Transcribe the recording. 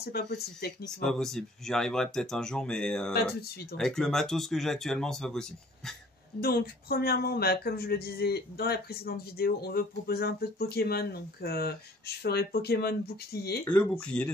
C'est pas possible techniquement. C'est pas possible. J'y arriverai peut-être un jour, mais pas tout de suite. Avec le matos que j'ai actuellement, c'est pas possible. Donc, premièrement, comme je le disais dans la précédente vidéo, on veut proposer un peu de Pokémon. Donc, je ferai Pokémon bouclier. Le bouclier.